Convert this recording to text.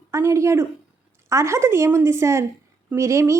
అని అడిగాడు. అర్హతది ఏముంది సార్, మీరేమీ